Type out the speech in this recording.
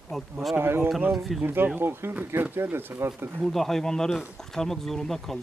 Başka bir alternatifimiz de yok. Korkuyordu, kepçeyle çıkarttık. Burada hayvanları kurtarmak zorunda kaldık.